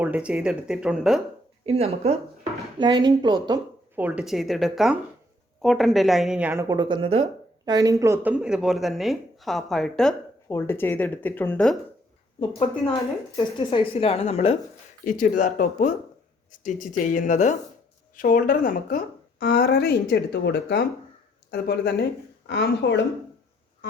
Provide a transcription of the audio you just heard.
Fold ചെയ്തെടുത്തിട്ടുണ്ട്. ഇനി നമുക്ക് ലൈനിങ് ക്ലോത്തും ഫോൾഡ് ചെയ്തെടുക്കാം. കോട്ടന്റെ ലൈനിങ് ആണ് കൊടുക്കുന്നത്. ലൈനിങ് ക്ലോത്തും ഇതുപോലെ തന്നെ ഹാഫായിട്ട് ഫോൾഡ് ചെയ്തെടുത്തിട്ടുണ്ട്. 34 ചെസ്റ്റ് സൈസിലാണ് നമ്മൾ ഈ ചുരിദാർ ടോപ്പ് സ്റ്റിച്ച് ചെയ്യുന്നത്. ഷോൾഡർ നമുക്ക് 6.5 ഇഞ്ച് എടുത്ത് കൊടുക്കാം. അതുപോലെ തന്നെ ആം ഹോളും.